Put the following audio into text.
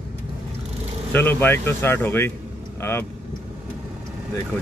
चलो बाइक तो स्टार्ट हो गई। अब देखो।